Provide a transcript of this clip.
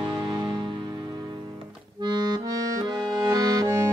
(no speech)